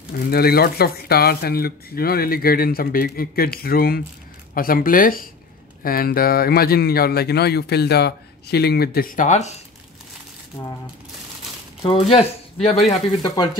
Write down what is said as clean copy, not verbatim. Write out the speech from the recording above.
And there are like lots of stars and looks, really good in some big kids room or some place. And imagine you're like, you fill the ceiling with the stars. So yes, we are very happy with the purchase.